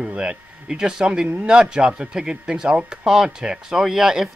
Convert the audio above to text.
that. It's just some of the nut jobs are taking things out of context. So yeah, if